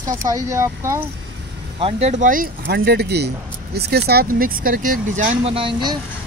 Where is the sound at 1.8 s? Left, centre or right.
Right.